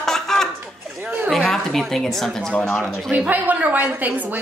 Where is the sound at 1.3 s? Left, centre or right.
Centre.